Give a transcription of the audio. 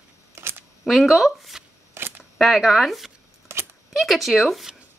Wingull, Bagon, Pikachu,